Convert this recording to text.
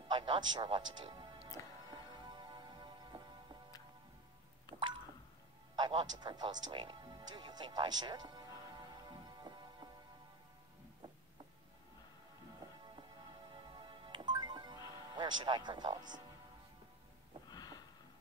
I'm not sure what to do. I want to propose to Amy. Do you think I should? Where should I propose?